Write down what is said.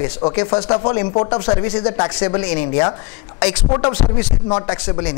Okay, first of all, import of service is a taxable in India. Export of service is not taxable in